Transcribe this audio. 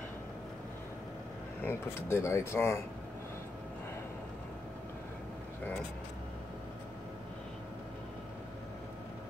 Let me put the daylights on. So.